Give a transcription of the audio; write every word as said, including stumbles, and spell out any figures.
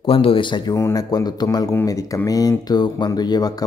Cuando desayuna, cuando toma algún medicamento, cuando lleva a cabo